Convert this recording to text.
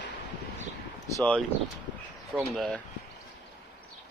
So from there,